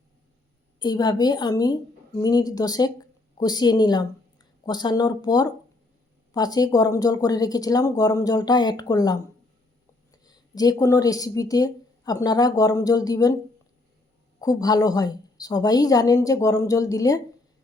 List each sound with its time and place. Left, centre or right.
0.8 s speech: centre
14.4 s speech: centre